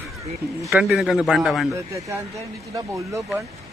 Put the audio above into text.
Continue continue, भांडा भांडा. तर त्याच्यानंतर मी तुला बोललो पण.